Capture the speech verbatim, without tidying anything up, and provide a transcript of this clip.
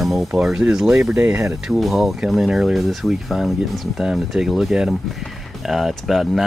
Mopars. It is Labor Day. I had a tool haul come in earlier this week, finally getting some time to take a look at them. Uh, it's about nine.